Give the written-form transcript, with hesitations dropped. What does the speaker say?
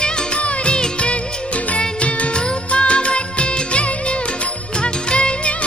मोरी चंदन पावत जन भक्तन।